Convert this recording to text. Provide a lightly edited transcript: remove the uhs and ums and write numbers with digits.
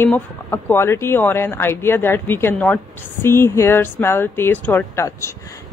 Of a quality or an idea that we cannot see, hear, smell, taste or touch.